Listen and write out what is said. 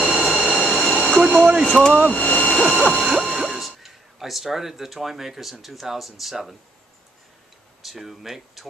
Good morning, Tom. I started the Toymakers in 2007 to make